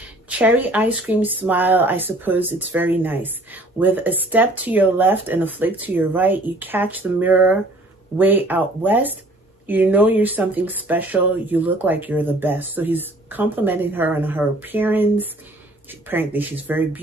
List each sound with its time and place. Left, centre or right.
0.4 s speech: centre